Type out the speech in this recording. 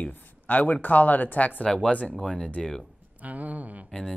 I would call out attacks that I wasn't going to do. And then.